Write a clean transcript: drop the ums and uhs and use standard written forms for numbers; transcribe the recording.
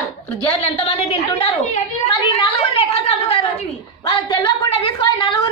Jail ఎంతమంది తింటున్నారు? మరి నలుగురిని ఎట్లా చంపుతారు? వాళ్ళకి తెలియకుండా తీసుకొని నలుగురు.